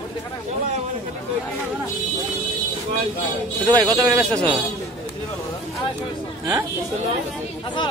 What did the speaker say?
ছোট ভাই কত করে বেচতেছ? হ্যাঁ?